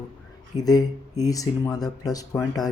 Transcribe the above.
ಇದೇ ಈ ಸಿನಿಮಾದ ಪ್ಲಸ್ ಪಾಯಿಂಟ್.